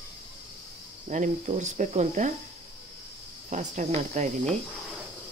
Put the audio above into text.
ನಾನು ನಿಮ್ಗೆ ತೋರಿಸ್ಬೇಕು ಅಂತ ಫಾಸ್ಟಾಗಿ ಮಾಡ್ತಾಯಿದ್ದೀನಿ.